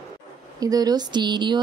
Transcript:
ഇതൊരു സ്റ്റീരിയോ.